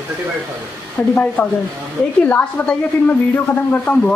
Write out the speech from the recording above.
35,000। 35,000। एक ही लास्ट बताइए, फिर मैं वीडियो ख़त्म करता हूँ। बहुत।